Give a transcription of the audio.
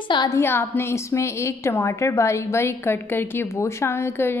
साथ ही आपने इसमें एक टमाटर बारीक बारीक कट करके वो शामिल कर।